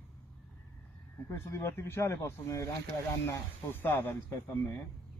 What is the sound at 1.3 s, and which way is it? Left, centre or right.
Speech, left.